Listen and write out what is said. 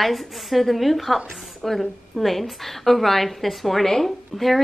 Guys, so the MooPups, or the lids, arrived this morning. There